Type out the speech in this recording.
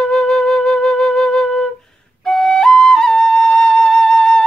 (no speech)